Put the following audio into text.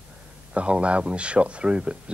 The whole album is shot through, but